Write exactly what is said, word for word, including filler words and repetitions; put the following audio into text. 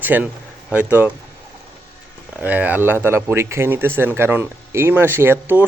হয়তো আল্লাহ তাআলা পরীক্ষায় নিতেছেন, কারণ এই মাসে এত।